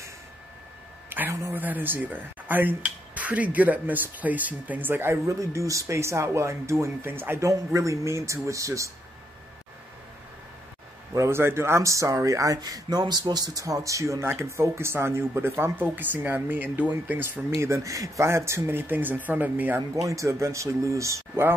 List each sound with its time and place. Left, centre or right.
1.5 s speech: right
5.1 s speech: right
7.4 s speech: right
11.1 s speech: right
20.0 s speech: right